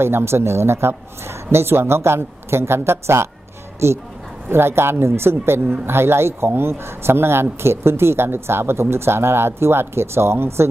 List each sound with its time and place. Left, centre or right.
0.0 s speech: right